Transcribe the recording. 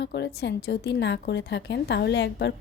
করেছেন? যদি না করে থাকেন তাহলে একবার।